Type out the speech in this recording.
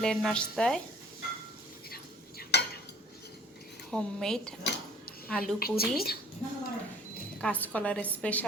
নাস্তায় হোমমেড আলু পুরি, কাঁচকলার স্পেশাল।